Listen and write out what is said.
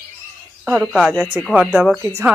আরও কাজ আছে, ঘর দাবাকে।